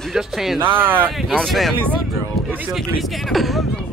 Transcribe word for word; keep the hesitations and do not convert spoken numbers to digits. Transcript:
You just changed. Nah, you know what I'm saying? Glizzy, bro. It's your glizzy.